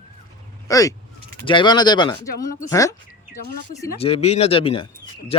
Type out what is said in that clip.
এই যাইবা না যাইবা না? যমুনা কইছি। হ্যাঁ? যমুনা কইছি না। যাবি না যাবি না?